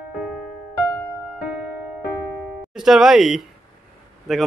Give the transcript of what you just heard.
Mister ଭାଇ, ଦେଖ।